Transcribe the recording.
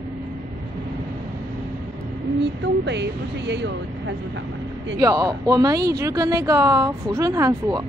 你东北不是也有碳素厂吗？有，我们一直跟那个抚顺碳素。